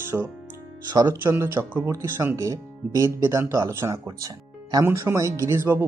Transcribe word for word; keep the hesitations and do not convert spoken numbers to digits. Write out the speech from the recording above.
শরৎচন্দ্র চক্রবর্তীর সঙ্গে বেদ বেদান্ত আলোচনা করছেন। এমন সময় গিরিশবাবু।